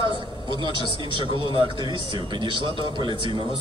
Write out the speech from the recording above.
Водночас інша колона активістів підійшла до апеляційного.